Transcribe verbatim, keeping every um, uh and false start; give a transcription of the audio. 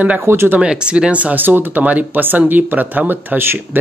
રાખવો, જો તમે એક્સપિરિયન્સ હશો તો તમારી પસંદગી પ્રથમ થશે.